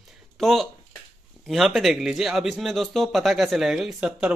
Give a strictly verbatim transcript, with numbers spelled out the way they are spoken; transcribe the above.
तो यहाँ पे देख लीजिए, अब इसमें दोस्तों पता कैसे लगेगा कि सत्तर।